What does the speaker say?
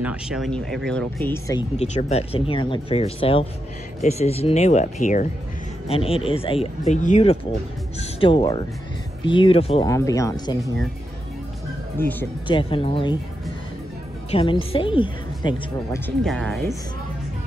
Not showing you every little piece so you can get your butts in here and look for yourself. This is new up here, and it is a beautiful store. Beautiful ambiance in here. You should definitely come and see. Thanks for watching, guys.